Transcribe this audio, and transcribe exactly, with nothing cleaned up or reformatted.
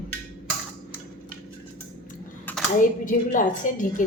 আর এই পিঠেগুলো আছে ঢেকে।